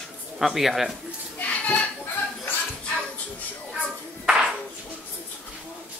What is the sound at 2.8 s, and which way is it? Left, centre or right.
Music, left.